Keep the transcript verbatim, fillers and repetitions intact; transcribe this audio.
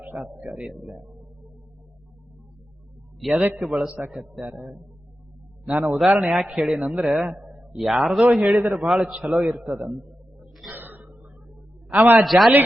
ಸಾಕ್ಷಾತ್ಕಾರಿ ಅಲ್ಲ. ಎದಕ್ಕೆ ಬಳಸಾಕತ್ಯಾರ? ನಾನು ಉದಾಹರಣೆ ಯಾಕೆ ಹೇಳಿನಂದ್ರೆ, ಯಾರ್ದೋ ಹೇಳಿದ್ರೆ ಬಹಳ ಚಲೋ ಇರ್ತದಂತ. ಅವ ಜಾಲಿ.